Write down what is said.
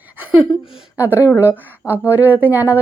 അത്രയേ ഉള്ളൂ. അപ്പോൾ ഒരു വിധത്തിൽ ഞാനത്.